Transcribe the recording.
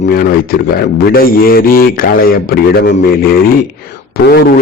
வைத்திருக்கார். விடை ஏறி காளையப்பர் இடபம் மேல் ஏறி போர்.